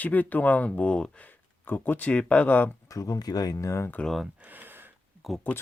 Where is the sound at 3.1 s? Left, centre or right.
Left.